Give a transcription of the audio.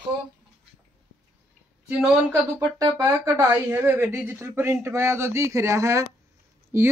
Chinon का दुपट्टा पे कढ़ाई है बेबे, डिजिटल प्रिंट में जो दिख रहा है।